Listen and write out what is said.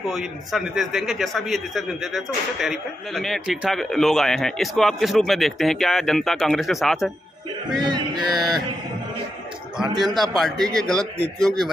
को दिशा निर्देश देंगे, जैसा भी ये दिशा निर्देश है उसे तैयारी पे में ठीक ठाक लोग आए हैं, इसको आप किस रूप में देखते हैं? क्या जनता कांग्रेस के साथ है? भारतीय जनता पार्टी की गलत नीतियों की।